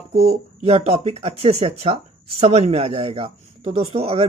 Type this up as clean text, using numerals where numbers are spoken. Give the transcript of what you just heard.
आपको यह टॉपिक अच्छे से अच्छा समझ में आ जाएगा। तो दोस्तों, अगर